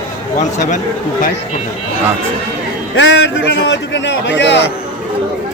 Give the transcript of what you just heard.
172549। আচ্ছা। দুটো নাও, দুটো নাও। আপনারা যারা।